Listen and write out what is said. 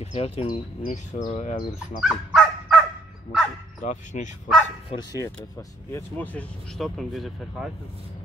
Gefällt ihm nicht, er will schnappen. Darf ich nicht forciert etwas. Jetzt muss ich stoppen, diese Verhalten.